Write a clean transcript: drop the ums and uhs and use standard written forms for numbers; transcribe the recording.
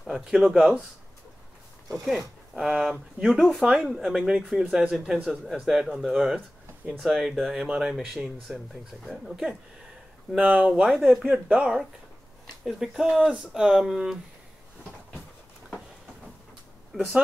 Kilogauss. Okay, you do find magnetic fields as intense as that on the Earth inside MRI machines and things like that. Okay, now why they appear dark is because the